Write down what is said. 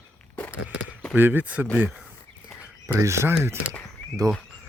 Уявіть собі, приїжджають до